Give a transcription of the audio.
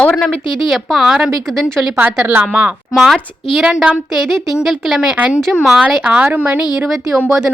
பௌர்ணமி திதி எப்போ ஆரம்பிக்குதுன்னு சொல்லி பார்த்துடலாமா? மார்ச் 2ஆம் தேதி திங்கட்கிழமை அன்று மாலை 6:29.